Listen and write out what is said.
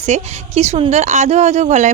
কি সুন্দর আধো আধো গলায়।